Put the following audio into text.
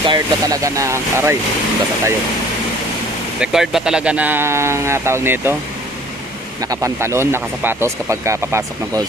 Required ba talaga na, aray, basta tayo. Required ba talaga ng tawag nito? Nakapantalon, nakasapatos kapag papasok ng